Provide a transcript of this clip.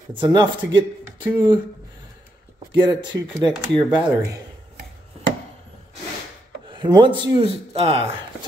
It's enough to get it to connect to your battery. And once you